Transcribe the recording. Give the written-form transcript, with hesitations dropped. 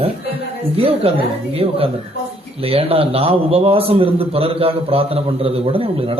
இங்கேயே உட்காந்துருங்க, இங்கேயே உட்காந்துருங்க. இல்ல, ஏன்னா நான் உபவாசம் இருந்து பிறருக்காக பிரார்த்தனை பண்றது உடனே உங்களுக்கு.